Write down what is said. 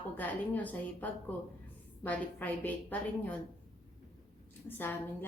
Galing yun sa hipag ko. Bali, private pa rin yun. Sa amin.